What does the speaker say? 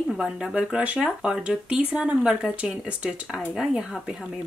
1 double crochet. और जो तीसरा नंबर का चेन स्टिच आएगा यहाँ पे हमें